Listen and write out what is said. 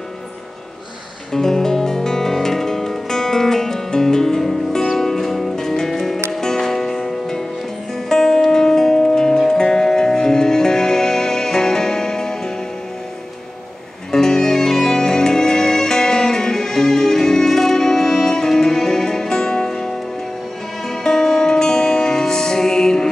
See.